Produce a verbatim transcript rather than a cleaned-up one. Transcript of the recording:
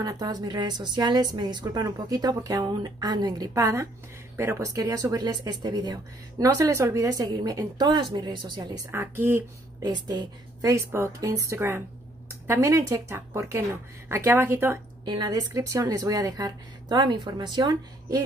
A todas mis redes sociales. Me disculpan un poquito porque aún ando engripada, pero pues quería subirles este video. No se les olvide seguirme en todas mis redes sociales. Aquí, este, Facebook, Instagram, también en TikTok, ¿por qué no? Aquí abajito en la descripción les voy a dejar toda mi información y